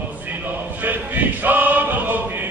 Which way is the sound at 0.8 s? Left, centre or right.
Right.